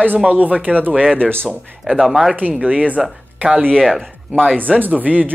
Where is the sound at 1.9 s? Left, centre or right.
Centre.